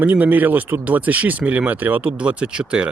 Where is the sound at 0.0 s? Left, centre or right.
Right.